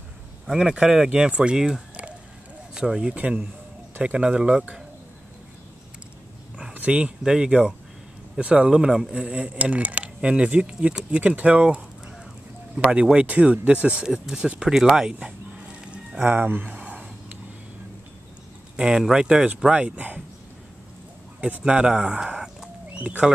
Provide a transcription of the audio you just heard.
I'm gonna cut it again for you so you can take another look. See, there you go. It's aluminum, and if you can tell by the weight too, this is pretty light. And right there is bright. It's not the color.